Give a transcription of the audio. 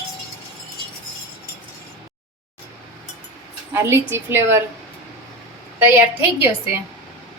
આ લીચી ફ્લેવર તૈયાર થઈ ગયો છે.